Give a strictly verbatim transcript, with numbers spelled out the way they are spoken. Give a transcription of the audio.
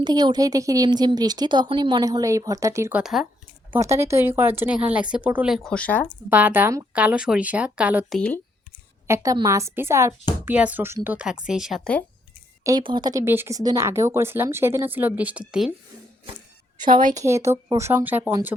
থেকে উঠেই দেখি রিমঝিম বৃষ্টি, তখনই মনে হলো এই ভর্তাটির কথা। ভর্তাটি তৈরি করার জন্য এখানে লাগছে পটলের খোসা, বাদাম, কালো সরিষা, কালো তিল, একটা মাছ পিস আর পেঁয়াজ রসুন তো থাকছে এই সাথে। এই ভর্তাটি বেশ কিছুদিন আগেও করেছিলাম, সেদিনও ছিল বৃষ্টির দিন। সবাই খেয়ে তো প্রশংসায় পঞ্চ।